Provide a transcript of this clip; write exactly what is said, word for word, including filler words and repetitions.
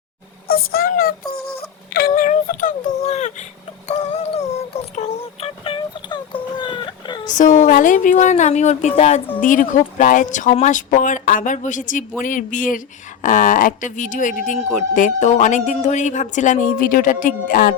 So hello everyone, আমি অর্পিতা। দীর্ঘ প্রায় ছ মাস পর আবার বসেছি বোনের বিয়ের একটা ভিডিও এডিটিং করতে। তো অনেক দিন ধরেই ভাবছিলাম এই ভিডিওটা ঠিক।